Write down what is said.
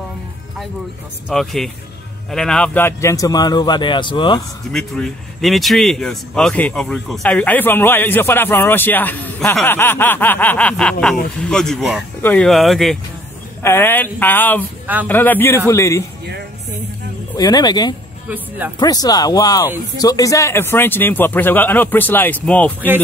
Ivory Coast. Okay. And then I have that gentleman over there as well. Yes, Dimitri. Dimitri. Yes. Okay. Ivory Coast. Are you from Russia? Is your father from Russia? No, Côte d'Ivoire. Oh, you are, okay. And then I have another beautiful lady. Yes. Thank you. Your name again? Priscilla. Priscilla, wow. Yes. So is there a French name for Priscilla? I know Priscilla is more of English.